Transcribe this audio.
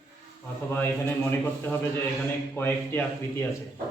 অথবা এখানে মনে করতে হবে যে এখানে কয়েকটি আকৃতি আছে।